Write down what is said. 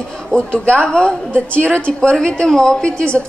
От тогава датират и първите му опити за